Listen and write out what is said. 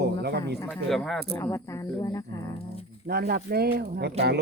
แล้วก็มี มาเกือบ5 ทุ่ม อวตารด้วยนะคะ นอนหลับแล้ว แล้วตา